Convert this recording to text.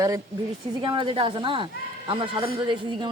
আর CC camera যেটা আছে না, আমরা সাধারণত যে সিসি ক্যামেরা।